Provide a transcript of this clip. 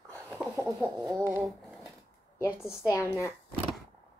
You have to stay on that.